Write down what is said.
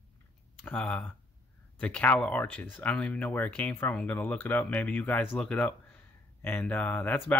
The Cala Arches. I don't even know where it came from. I'm going to look it up. Maybe you guys look it up. And that's about